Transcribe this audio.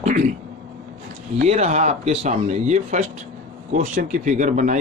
ये रहा आपके सामने, ये फर्स्ट क्वेश्चन की फिगर बनाई।